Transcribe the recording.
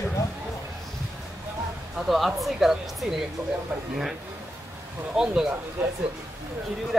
あと暑いからきついね、結構やっぱり。ね。この温度が暑い。昼ぐらい。